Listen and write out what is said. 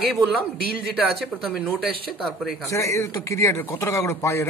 আগেই বললাম, ডিল যেটা আছে, প্রথমে নোট এসছে, তারপরে এখান স্যার, এর তো কেরিয়ার কত টাকা করে পায় এরা?